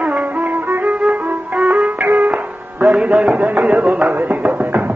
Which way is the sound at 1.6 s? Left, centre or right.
Centre.